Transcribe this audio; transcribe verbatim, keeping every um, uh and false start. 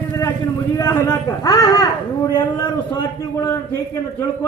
ಆಕಿನ ಮದುವೆ ಆಗ್ಲಾಕ ಹಾ ಹಾ. ಇವ್ರೆಲ್ಲರೂ ಸ್ವಾರ್ಥಿಗಳು ಅಂತ ತಿಳ್ಕೊ.